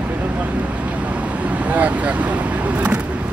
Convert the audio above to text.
ও আচ্ছা আচ্ছা।